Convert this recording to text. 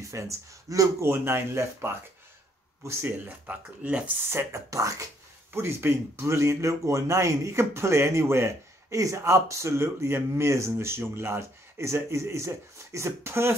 Defence. Luke O'Nien left back. We'll say left back, left centre back. But he's been brilliant, Luke O'Nien. He can play anywhere. He's absolutely amazing, this young lad. He's a perfect.